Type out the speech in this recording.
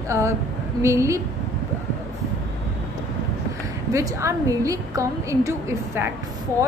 mainly come into effect for